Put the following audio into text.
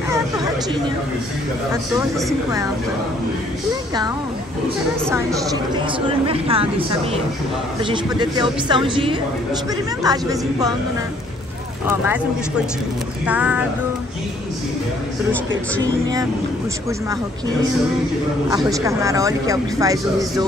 É, torradinha. 14,50. Que legal. Interessante. Tinha que ter isso nos mercados, sabia? Pra gente poder ter a opção de experimentar de vez em quando, né? Ó, mais um biscoitinho cortado, brusquetinha, cuscuz marroquino, arroz carnaroli, que é o que faz o risoto.